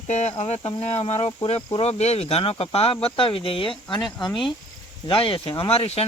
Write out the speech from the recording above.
કે હવે તમને અમારો પૂરેપૂરો 2 વીઘાનો કપા બતાવી દઈએ અને અમે જઈએ છીએ અમારી.